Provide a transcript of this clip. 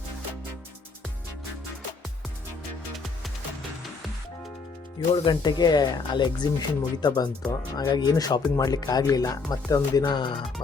7 ಗಂಟೆಗೆ ಅಲ್ಲಿ ಎಕ್ಸಿಬಿಷನ್ ಮುಗಿತಾ ಬಂತು. ಹಾಗಾಗಿ ಏನು ಶಾಪಿಂಗ್ ಮಾಡಲಿಕ್ಕೆ ಆಗಲಿಲ್ಲ. ಮತ್ತೆ ಒಂದು ದಿನ.